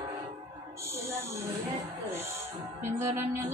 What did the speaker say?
Bengarannya.